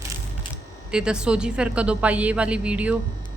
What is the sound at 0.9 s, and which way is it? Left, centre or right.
A woman's voice, centre.